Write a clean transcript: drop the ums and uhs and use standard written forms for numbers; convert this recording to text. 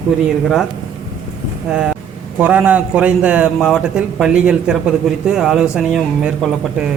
கூறியிருக்கிறார். கொரோனா குறைந்த மாவட்டத்தில் பள்ளிகள் திறப்பது குறித்து ஆலோசனையும் மேற்கொள்ளப்பட்டு.